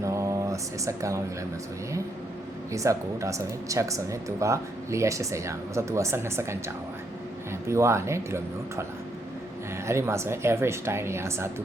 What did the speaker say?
တော်10စက္ကန့်လောက်ယူလိုက်မယ်ဆိုရင်49ဒါဆိုရင် check ဆိုရင်သူက480ရမယ်ဆိုတော့သူက12စက္ကန့်ကြာသွားတယ်။အဲပြီးသွားတယ်ဒီလိုမျိုးထွက်လာ။အဲအဲ့ဒီမှာဆိုရင် average time တွေကစားသူ။